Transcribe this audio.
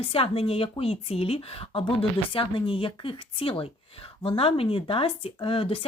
Досягнення якої цілі або до досягнення яких цілей. Вона мені дасть досягнення.